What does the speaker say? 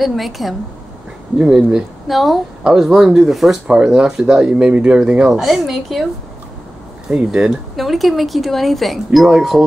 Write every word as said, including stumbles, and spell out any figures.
Didn't make him. You made me. No. I was willing to do the first part, and then after that you made me do everything else. I didn't make you. Hey, you did. Nobody can make you do anything. You're like holding.